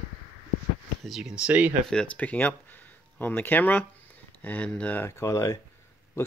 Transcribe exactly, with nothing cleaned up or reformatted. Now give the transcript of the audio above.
As you can see, hopefully that's picking up on the camera, and uh, Kylo looks